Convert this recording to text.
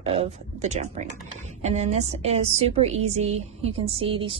Of the jump ring. And then this is super easy. You can see these